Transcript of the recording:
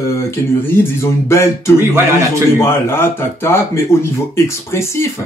Keanu Reeves, ils ont une belle tenue, Oui, voilà, la tenue. Voilà, tac, tac, mais au niveau expressif.